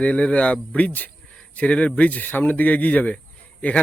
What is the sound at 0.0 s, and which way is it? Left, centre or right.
Speech, centre.